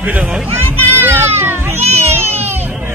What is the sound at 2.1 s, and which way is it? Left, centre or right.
Music, right.